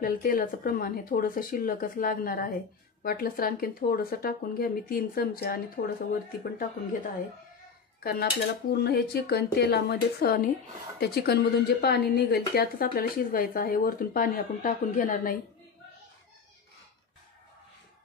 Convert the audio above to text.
आपल्याला तेलाचं प्रमाण हे थोडंसं शिल्लकच लागणार आहे. वाटलंच तर आणखीन थोडंसं टाकून घ्या. मी 3 चमचे आणि थोडंसं वरती पण टाकून घेत आहे, कारण आपल्याला पूर्ण हे चिकन तेलामध्येच आणि त्या चिकनमधून जे पाणी निघेल त्यातच आपल्याला शिजवायचं आहे. वरतून पाणी आपण टाकून घेणार नाही.